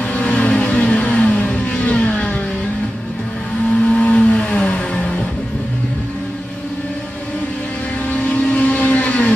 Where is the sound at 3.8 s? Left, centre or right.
Left.